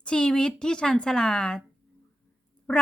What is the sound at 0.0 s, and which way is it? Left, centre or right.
A woman's voice, left.